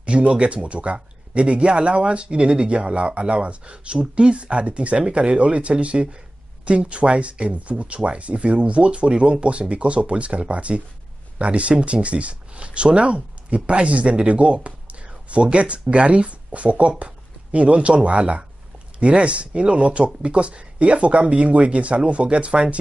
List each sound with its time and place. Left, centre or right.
0.0 s speech: right